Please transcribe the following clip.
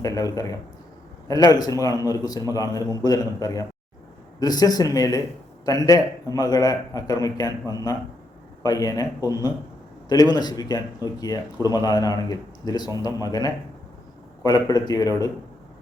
എല്ലാവർക്കും അറിയാം. എല്ലാവർക്കും സിനിമ കാണുന്നവർക്ക് സിനിമ കാണുന്നതിന് മുമ്പ് തന്നെ നമുക്കറിയാം. ദൃശ്യം സിനിമയിൽ തന്റെ മകളെ ആക്രമിക്കാൻ വന്ന പയ്യനെ കൊന്ന് തെളിവ് നശിപ്പിക്കാൻ നോക്കിയ കുടുംബനാഥനാണെങ്കിൽ ഇതിൽ സ്വന്തം മകനെ കൊലപ്പെടുത്തിയവരോട്